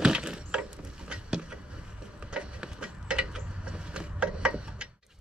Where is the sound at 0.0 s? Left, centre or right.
Centre.